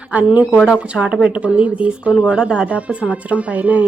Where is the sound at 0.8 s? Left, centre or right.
Right.